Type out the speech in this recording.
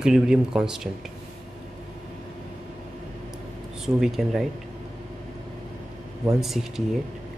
Equilibrium constant. So we can write 168.